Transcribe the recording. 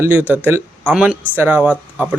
மல்யுத்தத்தில் Aman Sehrawat.